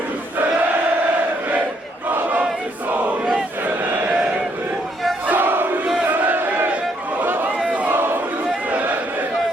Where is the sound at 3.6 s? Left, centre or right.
Right.